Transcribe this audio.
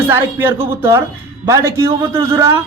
আরেক পেয়ার কবুতর। বা এটা কি কবুতর জোড়া?